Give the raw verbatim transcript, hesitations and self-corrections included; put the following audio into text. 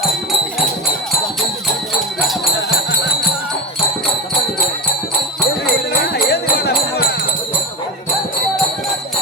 ஏது.